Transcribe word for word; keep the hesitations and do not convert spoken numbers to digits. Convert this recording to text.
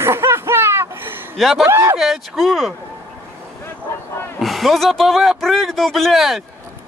Я потихо очкую. Ну за ПВ прыгну, блядь.